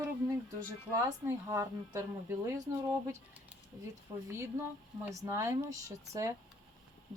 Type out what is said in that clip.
Виробник дуже класний, гарну термобілизну робить. Відповідно, ми знаємо, що це.